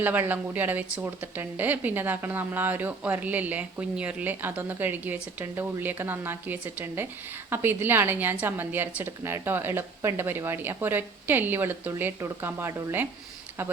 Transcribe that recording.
വെള്ളം കൂടി അവിടെ വെച്ച് കൊടുത്തിട്ടുണ്ട്. പിന്നെ ഇതാക്കണം നമ്മൾ ആ ഒരു ഉരലില്ലേ, കുഞ്ഞുരൽ, അതൊന്ന് കഴുകി വെച്ചിട്ടുണ്ട്. ഉള്ളിയൊക്കെ നന്നാക്കി വെച്ചിട്ടുണ്ട്. അപ്പോൾ ഇതിലാണ് ഞാൻ ചമ്മന്തി അരച്ചെടുക്കുന്നത് കേട്ടോ. എളുപ്പമുണ്ട് പരിപാടി. അപ്പോൾ ഒരൊറ്റ അല്ലി വെളുത്തുള്ളി ഇട്ട് കൊടുക്കാൻ പാടുള്ളേ. അപ്പോൾ